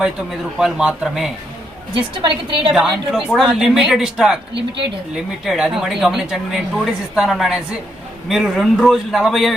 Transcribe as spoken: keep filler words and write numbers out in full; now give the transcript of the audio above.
తొమ్మిది రూపాయలు మాత్రమే. జస్ట్ మనకి త్రీ దాంట్లో కూడా limited stock. Limited. Limited, అది మళ్ళీ గమనించండి. నేను టూ డేస్ ఇస్తానన్నా అనేసి మీరు రెండు రోజులు నలభై.